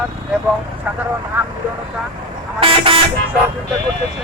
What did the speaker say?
এবং সাধারণ আম জনতা আমাদের খুব সহযোগিতা করতেছে।